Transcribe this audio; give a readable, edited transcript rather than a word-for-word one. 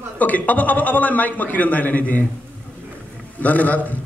Okay, अबलाई mic म किरण दाईलाई नै दिएँ। धन्यवाद।